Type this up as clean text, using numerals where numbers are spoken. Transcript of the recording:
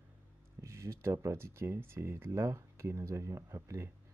Juste à pratiquer, c'est là que nous avions appelé.